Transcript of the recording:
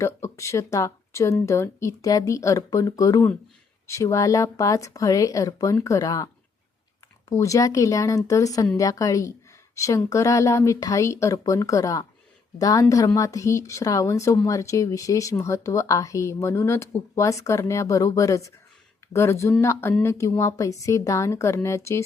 अक्षता, चंदन इत्यादी अर्पण करून शिवाला 5 फळे अर्पण करा. पूजा केल्यानंतर संध्याकाळी शंकराला मिठाई अर्पण करा. दानधर्मातही श्रावण सोमवारचे विशेष महत्त्व आहे. म्हणूनच उपवास करण्याबरोबरच गरजूंना अन्न किंवा पैसे दान करण्याचे.